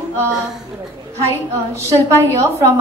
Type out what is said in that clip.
Hi, Shilpa here from.